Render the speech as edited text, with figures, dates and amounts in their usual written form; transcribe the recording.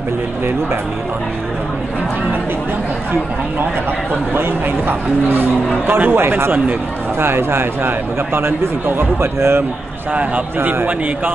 เป็นในรูปแบบนี้ตอนนี้อะไรอย่างเงี้ย จริงๆมันติดเรื่องของคิวของน้องๆแต่ละคนหรือว่ายังไงหรือเปล่า ก็ด้วย เป็น ครับ ส่วนหนึ่งครับ ใช่ใช่ใช่เหมือนกับตอนนั้นพี่สิงโตก็เพิ่งเปิดเทอม ใช่ครับ จริงๆทุกวันนี้ก็